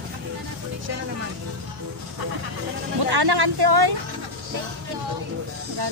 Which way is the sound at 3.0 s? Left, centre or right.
Right.